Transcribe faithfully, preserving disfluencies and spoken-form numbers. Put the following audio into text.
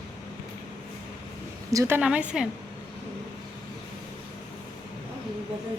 জুতা নামাইছেন?